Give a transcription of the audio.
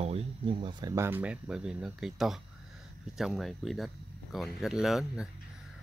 Nhưng mà phải 3 mét bởi vì nó cây to. Phía trong này quỹ đất còn rất lớn này.